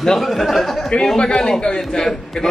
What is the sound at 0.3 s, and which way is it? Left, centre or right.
Speech, centre.